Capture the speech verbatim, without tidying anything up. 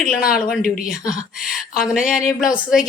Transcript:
ആൾ വണ്ടി ഓടിക്കുക. അങ്ങനെ ഞാൻ ഈ ബ്ലൗസ് തയ്ക്കാൻ.